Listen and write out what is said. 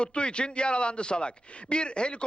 Tuttuğu için yaralandı salak. Bir helikopter.